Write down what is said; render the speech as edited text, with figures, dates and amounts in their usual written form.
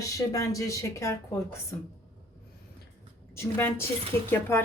Kaşığı bence şeker koy kızım. Çünkü ben cheesecake yapar.